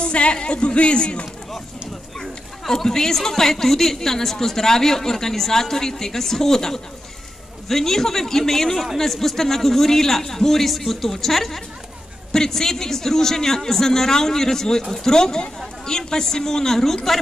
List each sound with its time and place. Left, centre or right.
0.0 s speech: left
2.1 s speech: centre